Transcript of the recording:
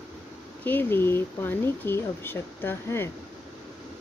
के लिए पानी की आवश्यकता है।